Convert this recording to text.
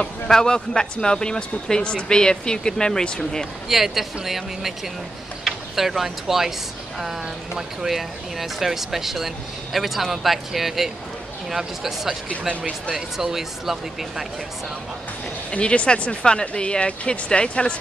Well, welcome back to Melbourne. You must be pleased to be here. A few good memories from here. Yeah, definitely. I mean, making third round twice in my career, you know, it's very special. And every time I'm back here, you know, I've just got such good memories that it's always lovely being back here. So. And you just had some fun at the Kids Day. Tell us